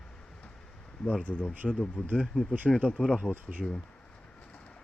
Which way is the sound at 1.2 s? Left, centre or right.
Left.